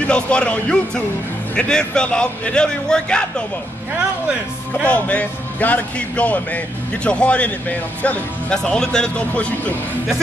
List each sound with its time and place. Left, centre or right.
0.0 s a man's voice: centre
4.8 s a man's voice: centre